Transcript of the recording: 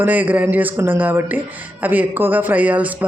Grind చేసుకున్నాం కాబట్టి అవి ఎక్కువగా ఫ్రై.